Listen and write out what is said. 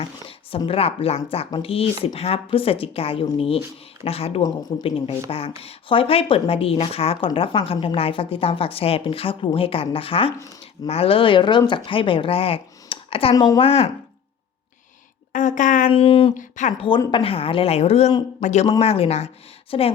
สำหรับหลังจากวันที่ 15 พฤศจิกายนนี้นะคะ ดวงของคุณเป็นอย่างไรบ้าง ขอให้ไพ่เปิดมาดีนะคะ ก่อนรับฟังคำทำนายฝากติดตามฝากแชร์เป็นค่าครูให้กันนะคะ มาเลยเริ่มจากไพ่ใบแรก อาจารย์มองว่า การ ผ่านพ้นปัญหาหลาย ๆ เรื่องมาเยอะมาก ๆ เลยนะ แสดง